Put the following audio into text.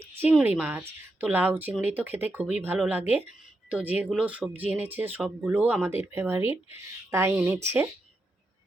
চিংড়ি মাছ। তো লাউ চিংড়ি তো খেতে খুবই ভালো লাগে। তো যেগুলো সবজি এনেছে সবগুলো আমাদের ফেভারিট, তাই এনেছে।